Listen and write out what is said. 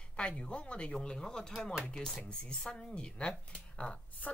但係如果我哋用另外一個 term，我哋叫城市伸延咧，啊，伸。